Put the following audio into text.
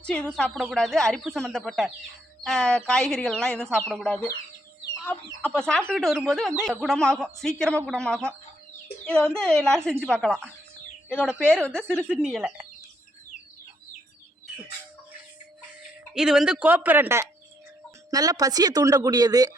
எதுவும் சாப்பிடக்கூடாது. அரிப்பு சம்மந்தப்பட்ட காய்கறிகள்லாம் எதுவும் சாப்பிடக்கூடாது. அப்போ சாப்பிட்டுக்கிட்டு வரும்போது வந்து குணமாகும், சீக்கிரமாக குணமாகும். இதை வந்து எல்லோரும் செஞ்சு பார்க்கலாம். இதோட பேர் வந்து சிறுசின்னி இலை. இது வந்து கோப்பிரண்டை, நல்லா பசியை தூண்டக்கூடியது.